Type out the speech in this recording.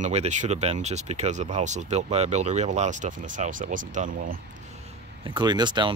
The way they should have been, just because the house was built by a builder. We have a lot of stuff in this house that wasn't done well, including this down.